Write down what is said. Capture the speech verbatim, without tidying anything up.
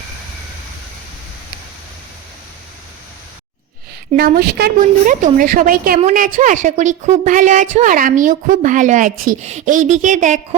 নমস্কার বন্ধুরা, তোমরা সবাই কেমন আছো? আশা করি খুব ভালো আছো, আর আমিও খুব ভালো আছি। এইদিকে দেখো।